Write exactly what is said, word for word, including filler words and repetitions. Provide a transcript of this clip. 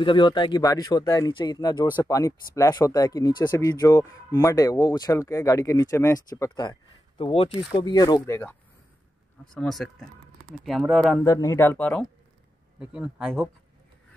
कभी होता है कि बारिश होता है, नीचे इतना ज़ोर से पानी स्प्लैश होता है कि नीचे से भी जो मड है वो उछल के गाड़ी के नीचे में चिपकता है, तो वो चीज़ को भी ये रोक देगा। आप समझ सकते हैं। मैं कैमरा और अंदर नहीं डाल पा रहा हूँ, लेकिन I hope.